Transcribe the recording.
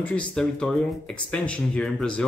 Country's territorial expansion here in Brazil.